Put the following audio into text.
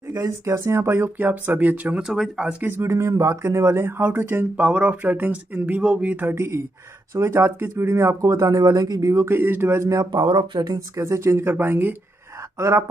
Guys, कैसे हैं आप? I hope कि आप सभी अच्छे होंगे। सो गाइस, आज के इस वीडियो में हम बात करने वाले हैं how to change power off settings in Vivo V30e। So guys, आज के इस वीडियो में आपको बताने वाले हैं कि वीवो के इस डिवाइस में आप power of settings कैसे चेंज कर पाएंगे। अगर आप